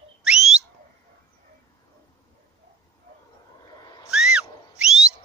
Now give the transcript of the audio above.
(no speech)